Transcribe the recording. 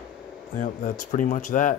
Yep, that's pretty much that.